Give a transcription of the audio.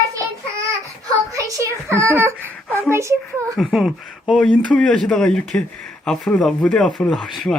싶어. 보고 싶어. 보고 싶어. 인터뷰 하시다가 이렇게 무대 앞으로 나오시면.